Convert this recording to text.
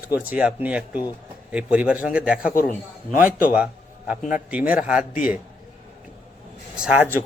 করছি আপনি একটু এই পরিবারের সঙ্গে দেখা করুন, নয়তোবা আপনার টিমের হাত দিয়ে সাহায্য।